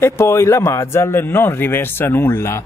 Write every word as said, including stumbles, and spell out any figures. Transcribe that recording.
E poi la Mazal non riversa nulla.